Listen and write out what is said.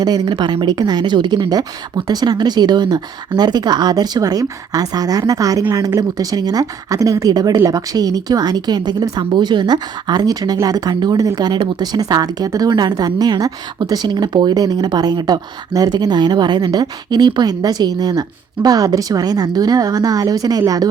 എന്നിങ്ങനെ പറയുമ്പോഴേക്കും നയന ചോദിക്കുന്നുണ്ട്, മുത്തശ്ശൻ അങ്ങനെ ചെയ്തോ എന്ന്. അന്നേരത്തേക്ക് ആദർശ് പറയും, സാധാരണ കാര്യങ്ങളാണെങ്കിലും മുത്തശ്ശൻ ഇങ്ങനെ അതിനകത്ത് ഇടപെടില്ല, പക്ഷേ എനിക്കോ എനിക്കോ എന്തെങ്കിലും സംഭവിച്ചു എന്ന് അറിഞ്ഞിട്ടുണ്ടെങ്കിൽ അത് കണ്ടുകൊണ്ട് നിൽക്കാനായിട്ട് മുത്തശ്ശന് സാധിക്കാത്തത് കൊണ്ടാണ് തന്നെയാണ് മുത്തശ്ശൻ ഇങ്ങനെ പോയത് എന്നിങ്ങനെ പറയും കേട്ടോ. അന്നേരത്തേക്ക് നയന പറയുന്നുണ്ട്, ഇനിയിപ്പോൾ എന്താ ചെയ്യുന്നതെന്ന്. അപ്പോൾ ആദർശ് പറയും, നന്ദുവിന് വന്ന ആലോചനയല്ല, അത്.